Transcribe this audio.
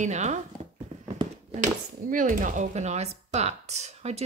And it's really not organized, but I do.